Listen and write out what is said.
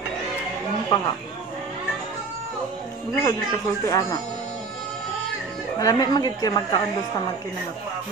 Ano pa ha? Hindi sa dito kasulti ana. Malami magid kay magkaon basta magkinamot.